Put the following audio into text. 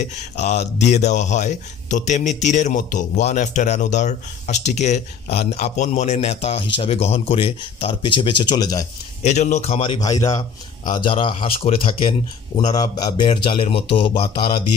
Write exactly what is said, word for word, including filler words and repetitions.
দিয়ে দেওয়া হয়, তো তেমনি তীরের মতো one after another হাঁসটিকে আপন মনে নেতা হিসাবে গ্রহণ করে তার পেছে পেছে চলে যায়। এজন্য খামারি ভাইরা যারা হাঁস করে থাকেন ওনারা বেড় জালের মতো বা তারা দিয়ে।